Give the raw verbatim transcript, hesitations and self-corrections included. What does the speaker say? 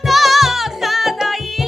কাদাইলে।